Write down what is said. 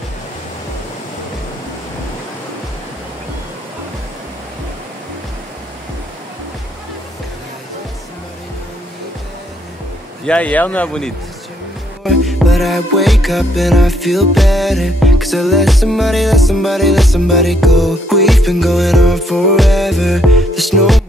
E aí, é ou não é bonito? But I wake up and I feel better, 'cause I let somebody, let somebody, let somebody go. We've been going on forever. There's no